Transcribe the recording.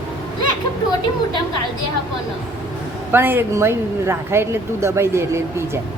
લે, આખી ટોટી મોઢામાં ગાળ દે હા પણ. પણ એ મય રાખે એટલે તું દબાઈ દે એટલે પી જાય.